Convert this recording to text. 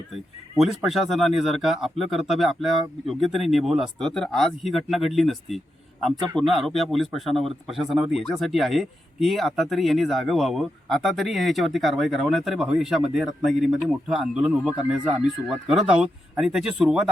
होतंय. पोलीस प्रशासनाने जर का आपलं कर्तव्य आपल्या योग्यतेने निभावलं असतं तर आज ही घटना घडली नसती. आमचा पूर्ण आरोप या पोलीस प्रशासनावरती याच्यासाठी आहे की आता तरी यांनी जागं व्हावं, आता तरी याच्यावरती कारवाई करावं, नाहीतर भविष्यामध्ये रत्नागिरीमध्ये मोठं आंदोलन उभं करण्याचं आम्ही सुरुवात करत आहोत आणि त्याची सुरुवात.